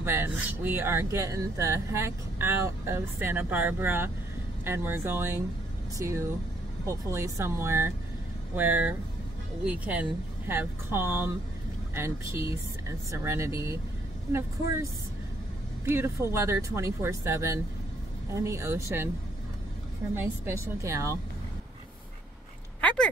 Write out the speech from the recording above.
We are getting the heck out of Santa Barbara and we're going to hopefully somewhere where we can have calm and peace and serenity, and of course beautiful weather 24/7 and the ocean for my special gal. Harper.